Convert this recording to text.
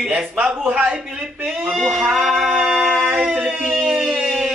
Yes, mabuhay Philippines! Mabuhay Philippines!